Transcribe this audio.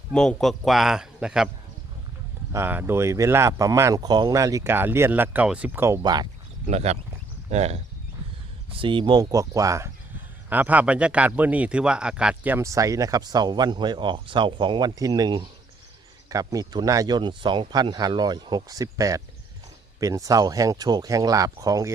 โมงกว่าๆนะครับ โดยเวลาประมาณของนาฬิกาเลียนละ99 บาทนะครับ4 โมงกว่าๆภาพบรรยากาศเมื่อนี้ถือว่าอากาศแจ่มใสนะครับเสาร์วันหวยออกเสาร์ของวันที่1ครับมิถุนายน 2568 เป็นเสาร์แห่งโชคแห่งลาภของ